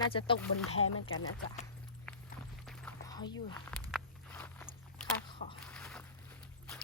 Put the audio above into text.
น่าจะตกบนแพเหมือนกันนะจ๊ะ เพราะอยู่ ค่าขอ